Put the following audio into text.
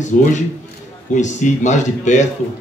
Hoje conheci mais de perto.